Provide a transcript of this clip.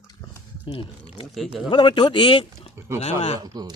เสียเสีย บ่ต้องไปจุดอีกนะว่า